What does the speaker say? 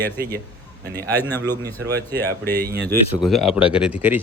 તૈયાર થઈ ગયા અને આજના બ્લોગની શરૂઆત છે આપણે અહીંયા જોઈ શકો છો, આપણા ઘરેથી કરી.